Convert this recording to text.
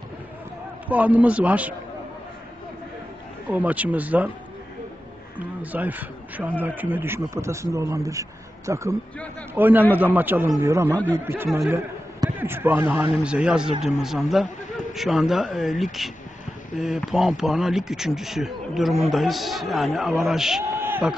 Puanımız var. O maçımızda zayıf, şu anda küme düşme potasında olan bir takım. Oynanmadan maç alınmıyor ama büyük bir ihtimalle 3 puanı hanemize yazdırdığımız anda şu anda lig puan puana lig üçüncüsü durumundayız. Yani avaraj.